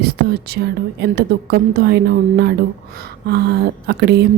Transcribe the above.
వచ్చాడు, ఎంత దుఃఖంతో ఆయన ఉన్నాడు, అక్కడ ఏం.